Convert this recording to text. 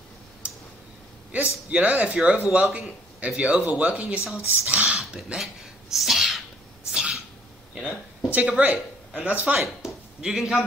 Just, you know, if you're overworking yourself, stop it, man. Stop. Stop. You know? Take a break, and that's fine. You can come